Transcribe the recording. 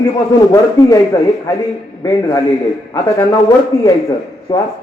पासून वरती यायचं, हे खाली बेंड झालेले आहेत. आता त्यांना वरती यायचं, श्वास.